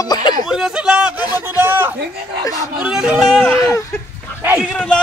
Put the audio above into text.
முருகேசனா காப்பாத்துடா. முருகேசனா சீக்கிரம்டா.